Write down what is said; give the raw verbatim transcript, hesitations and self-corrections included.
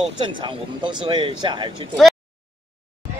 正常我们都是会下海去做。